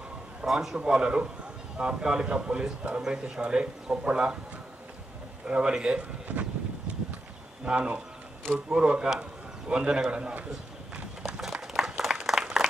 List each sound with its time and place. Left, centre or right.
0.4 s a man's voice: centre
0.7 s a man's voice: centre
5.5 s a man's voice: centre
7.6 s a man's voice: centre
11.3 s a sound: centre
12.1 s applause: centre